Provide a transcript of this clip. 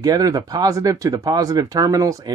Together the positive to the positive terminals and